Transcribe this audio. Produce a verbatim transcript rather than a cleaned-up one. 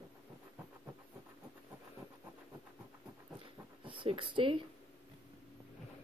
sixty.